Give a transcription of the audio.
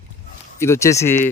ఇది వచ్చేసి.